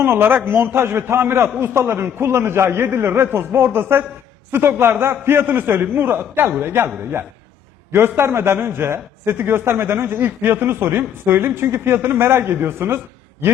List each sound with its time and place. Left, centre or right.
0.0 s a man's voice: right